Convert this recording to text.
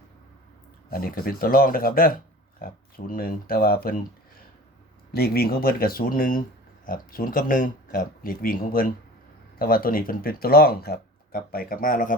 อันนี้ก็เป็นตัวรองนะครับเด้อครับ01แต่ว่าเพิ่น เลขวิ่งของเพิ่นกับ01ครับ0กับ1ครับเลขวิ่งของเพิ่น แต่ว่าตัวนี้เพิ่นเป็นตัวรองครับ กลับไปกลับมาแล้วครับ